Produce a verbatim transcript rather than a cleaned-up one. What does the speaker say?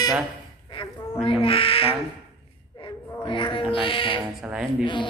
Bisa menyembuhkan penyakit Alaisa selain di.